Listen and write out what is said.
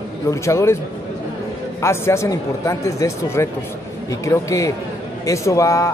Los luchadores se hacen importantes de estos retos y creo que eso va